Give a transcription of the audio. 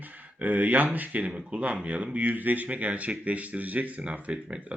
Yanlış kelime kullanmayalım. Bir yüzleşme gerçekleştireceksin affetmek.